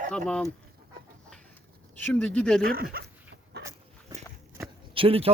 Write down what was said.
Tamam. Şimdi gidelim. Çelik.